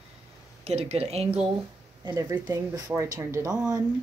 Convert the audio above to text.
Get a good angle and everything before I turned it on.